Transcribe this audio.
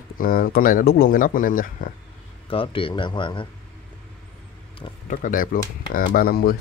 Con này nó đúc luôn cái nóc anh em nha. Có truyện đàng hoàng ha, rất là đẹp luôn. 350.